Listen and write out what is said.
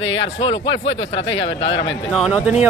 Llegar solo. ¿Cuál fue tu estrategia verdaderamente? No, no tenía.